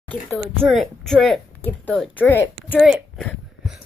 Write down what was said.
Get the drip, drip, get the drip, drip.